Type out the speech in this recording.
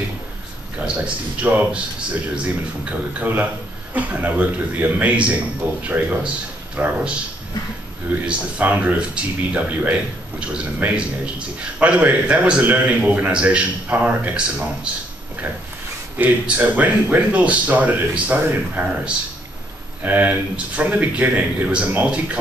Guys like Steve Jobs, Sergio Zeman from Coca-Cola, and I worked with the amazing Bill Tragos, who is the founder of TBWA, which was an amazing agency. By the way, that was a learning organization par excellence. Okay, when Bill started it, he started in Paris, and from the beginning, it was a multicultural.